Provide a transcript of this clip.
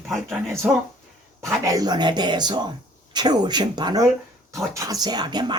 8장에서 바벨론에 대해서 최후 심판을 더 자세하게.